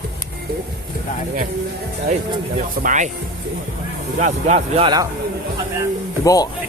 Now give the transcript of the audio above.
ได้ไงเฮ้ยยังสบาย สุดยอดสุดยอดสุดยอดแล้ว พี่โบ